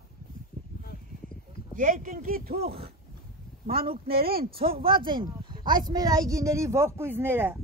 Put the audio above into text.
Երկնքի թուխ մանուկներէն ցօղուած են այս մեր այգիների ողկոյզները։